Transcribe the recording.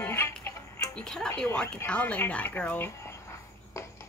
You cannot be walking out like that, girl.